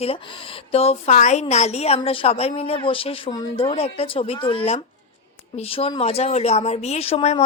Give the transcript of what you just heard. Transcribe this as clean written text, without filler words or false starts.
তো ফাইনালি আমরা সবাই মিলে বসে সুন্দর একটা ছবি তুললাম, ভীষণ মজা হলো। আমার বিয়ের সময়।